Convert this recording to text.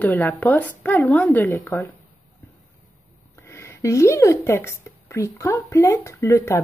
De la poste pas loin de l'école. Lis le texte, puis complète le tableau.